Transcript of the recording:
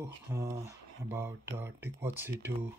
About TicWatch C2.